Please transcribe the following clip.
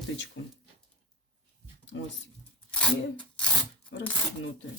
Ниточку. Ось. І розстібнути.